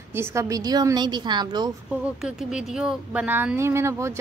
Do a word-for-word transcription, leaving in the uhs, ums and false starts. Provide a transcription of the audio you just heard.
जिसका वीडियो हम नहीं दिखाएं आप लोगों को, क्योंकि वीडियो बनाने में ना बहुत।